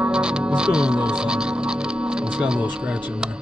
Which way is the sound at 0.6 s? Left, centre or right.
Right.